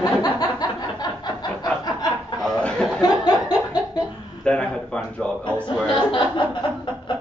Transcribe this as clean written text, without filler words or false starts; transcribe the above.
Then I had to find a job elsewhere.